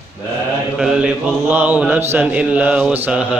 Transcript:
لا يكلف الله نفسا إلا وسعها.